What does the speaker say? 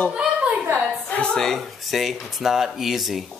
Laugh like that. Stop. See, it's not easy.